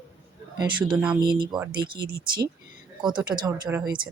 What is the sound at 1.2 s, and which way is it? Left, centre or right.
Speech, centre.